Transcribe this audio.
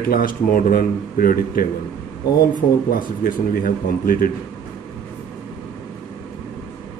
Last, modern periodic table. All four classification we have completed.